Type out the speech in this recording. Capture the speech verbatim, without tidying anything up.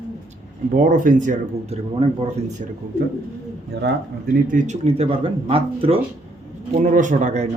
বড় ফেন্সিয়ারের কবুতর এগুলো, অনেক বড় ফেন্সিয়ারের কবুতর। যারা নিতে ইচ্ছুক নিতে পারবেন মাত্র পনেরোশো টাকায়।